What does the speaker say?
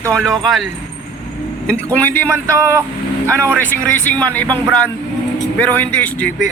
Ito ang local. Kung hindi man to, ano, racing racing man, ibang brand, pero hindi SGP.